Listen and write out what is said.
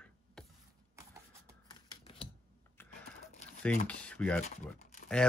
I think we got what?